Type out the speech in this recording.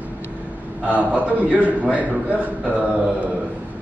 А потом ежик в моих руках.